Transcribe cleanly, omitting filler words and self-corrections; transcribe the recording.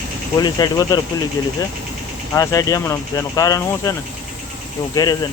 ઓલી સાઈડ વધારે ફૂલી ગયેલી છે, આ સાઈડ એમણમ છે. એનું કારણ શું છે ને એ હું ઘરે જઈને.